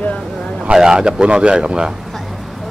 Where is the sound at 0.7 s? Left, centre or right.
Centre.